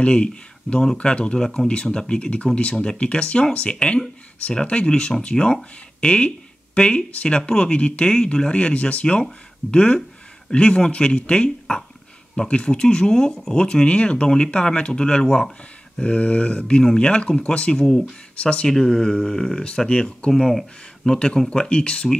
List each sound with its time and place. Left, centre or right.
0.0 s speech: left
15.2 s speech: centre
16.0 s speech: left
18.7 s speech: centre
19.9 s speech: left
20.2 s speech: centre
21.1 s speech: left